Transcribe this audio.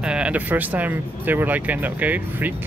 And the first time they were like, kind of, okay, freak.